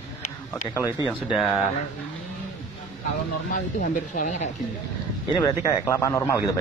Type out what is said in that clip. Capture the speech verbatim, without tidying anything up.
Oke, kalau itu yang sudah Kalau ini, kalau normal itu hampir suaranya kayak gini. Ini berarti kayak kelapa normal gitu, Pak.